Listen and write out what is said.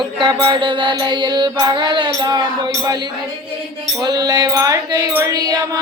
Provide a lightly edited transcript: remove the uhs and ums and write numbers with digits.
துக்கப்படுதலையில் பகலெல்லாம் போய் பலி கொல்லை வாழ்க்கை ஒழிய.